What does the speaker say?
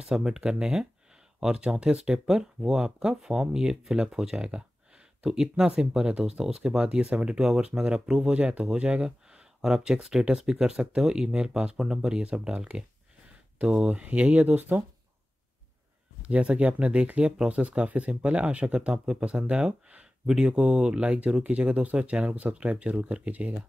Submit करने हैं और चौथे स्टेप पर वो आपका फॉर्म ये फिलअप हो जाएगा। तो इतना सिंपल है दोस्तों। उसके बाद ये 72 आवर्स में अगर अप्रूव हो जाए तो हो जाएगा, और आप चेक स्टेटस भी कर सकते हो, email, passport number ये सब डाल के। तो यही है दोस्तों, जैसा कि आपने देख लिया प्रोसेस काफ़ी सिंपल है। आशा करता हूँ आपको पसंद आया हो। वीडियो को लाइक ज़रूर कीजिएगा दोस्तों, और चैनल को सब्सक्राइब जरूर कर कीजिएगा।